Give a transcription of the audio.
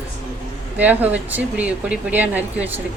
வேக வச்சு இப்படி பொடி பொடியாக நறுக்கி வச்சுருக்கேன்.